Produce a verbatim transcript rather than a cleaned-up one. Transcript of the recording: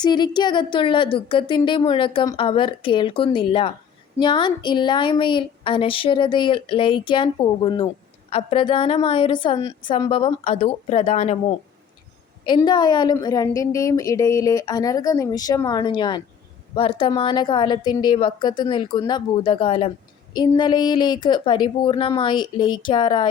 ചിരിക്കകത്തുള്ള ദുഃഖത്തിന്റെ മുഴക്കം അവർ കേൾക്കുന്നില്ല. ഞാൻ ഇല്ലായ്മയിൽ, അനശ്വരതയിൽ ലയിക്കാൻ പോകുന്നു. അപ്രധാനമായൊരു സംഭവം അതോ പ്രധാനമോ? എന്തായാലും രണ്ടിന്റെയും ഇടയിലെ അനർഘനിമിഷമാണു ഞാൻ. വർത്തമാനകാലത്തിന്റെ വക്കത്തു നിൽക്കുന്ന ഭൂതകാലം. ഇന്നലെയിലേക്ക് പരിപൂർണമായി ലയിക്കാറായ.